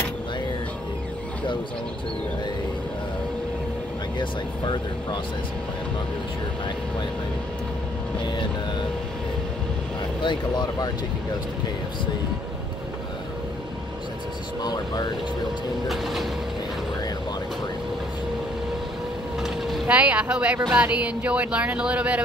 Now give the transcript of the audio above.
From there, it goes on to a, I guess, a further processing plant. I'm not really sure, packing plant maybe. And I think a lot of our chicken goes to KFC. Since it's a smaller bird, it's real tender, and we're antibiotic free, of course. Okay, I hope everybody enjoyed learning a little bit.